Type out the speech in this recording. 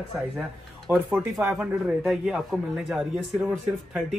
Size है और 4500 rate है। ये आपको मिलने जा रही है सिर्फ और सिर्फ 30।